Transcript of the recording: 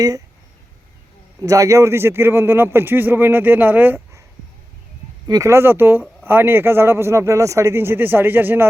जाग्यावरती शेतकरी बंधूंना 25 रुपयानं ते नारळ विकला जातो आणि एका झाडापासून आपल्याला 350 ते 450 नारळ.